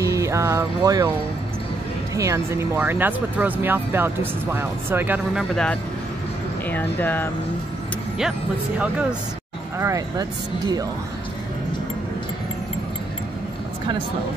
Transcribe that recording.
Royal hands anymore, and that's what throws me off about Deuces Wild. So I got to remember that. And yeah, let's see how it goes. All right, let's deal. It's kind of slow.